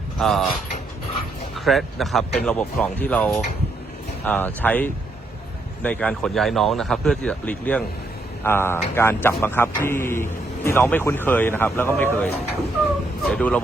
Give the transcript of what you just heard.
Crate นะครับ เป็นระบบกล่องที่เรา ใช้ ในการขนย้ายน้องนะครับ เพื่อที่จะหลีกเลี่ยง การจับบังคับที่น้องไม่คุ้นเคยนะครับ แล้วก็ไม่เคย เดี๋ยวดูระบบ